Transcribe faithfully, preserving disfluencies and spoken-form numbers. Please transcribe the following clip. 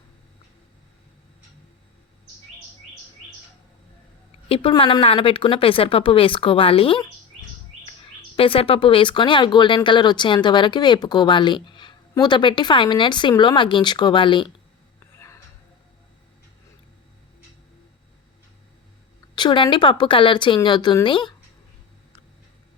ఇప్పుడు మనం నానబెట్టుకున్న పెసరపప్పు వేసుకోవాలి. పెసరపప్పు వేసుకొని అవి గోల్డెన్ కలర్ వచ్చేంత వరకు వేపుకోవాలి. మూత పెట్టి ఫైవ్ మినిట్స్ సిమ్లో మగ్గించుకోవాలి. చూడండి, పప్పు కలర్ చేంజ్ అవుతుంది.